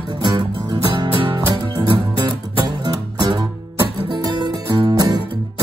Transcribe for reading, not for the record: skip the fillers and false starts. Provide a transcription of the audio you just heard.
(no speech)